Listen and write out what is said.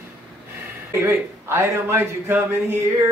Wait, wait. I don't mind you coming here.